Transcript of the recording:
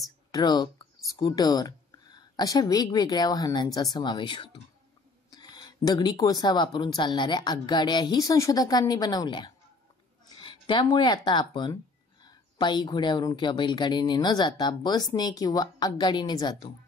Truck, scooter अशा वेगवेगळ्या वाहनांचा समावेश होतो. दगडी कोळसा वापरून चालणाऱ्या आगगाड्याही संशोधकांनी बनवल्या. त्यामुळे आता आपण पायी, घोड्यावरून किंवा बैलगाडीने न जाता बसने किंवा आगगाडीने जातो.